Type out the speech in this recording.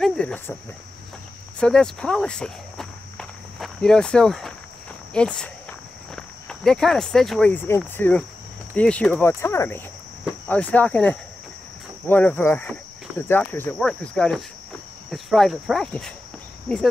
Winded or something. So that's policy. You know, so that kind of segues into the issue of autonomy. I was talking to one of the doctors at work who's got his private practice. And he said,